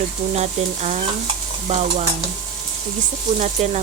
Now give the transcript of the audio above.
Po natin ang bawang. Igisa po natin ang